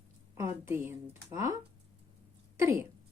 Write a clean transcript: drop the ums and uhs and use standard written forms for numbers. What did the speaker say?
1, 2, 3.